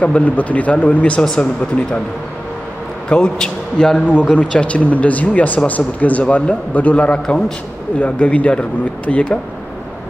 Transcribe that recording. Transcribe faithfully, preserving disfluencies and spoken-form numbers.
የተቀበልንበት ሁኔታ አለ፣ ወይም የሰበሰብንበት ሁኔታ አለ። ከውጭ ያሉ ወገኖቻችንም እንደዚሁ ያሰባሰቡት ገንዘብ አለ። በዶላር account ገቢ እንዲያደርጉ ነው የተጠየቀ።